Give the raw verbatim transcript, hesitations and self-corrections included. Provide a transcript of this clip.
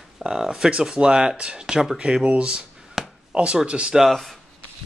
Uh, fix a flat, jumper cables, all sorts of stuff.